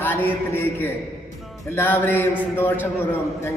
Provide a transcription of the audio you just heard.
ആലയത്തിലേക്ക് എല്ലാവരെയും സന്തോഷപൂർവ്വം ഞങ്ങൾ.